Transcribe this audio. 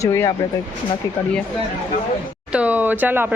જોઈએ, આપણે કંઈક નક્કી કરીએ. તો ચાલો આપણે.